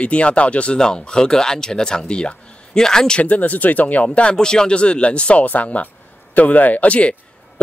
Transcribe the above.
一定要到就是那种合格安全的场地啦，因为安全真的是最重要。我们当然不希望就是人受伤嘛，对不对？而且。